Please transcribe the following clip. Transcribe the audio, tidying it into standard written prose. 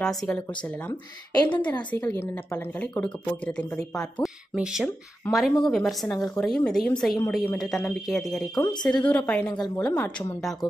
ராசிகளுக்குள் செல்லலாம். எந்தெந்த ராசிகள் என்னென்ன பலன்களை கொடுக்கப் போகிறது என்பதை பார்ப்போம். மேஷம், மறைமுக விமர்சனங்கள் குறையும். எதையும் செய்ய முடியும் என்ற தன்னம்பிக்கை அதிகரிக்கும். சிறுதூர பயணங்கள் மூலம் மாற்றம் உண்டாகும்.